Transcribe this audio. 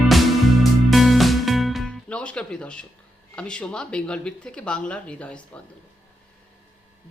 নমস্কার প্রিয় দর্শক, আমি সোমা, বেঙ্গল বিট থেকে বাংলার হৃদয় স্পন্দন।